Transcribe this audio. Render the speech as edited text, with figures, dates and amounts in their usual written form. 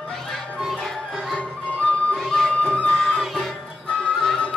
(no speech)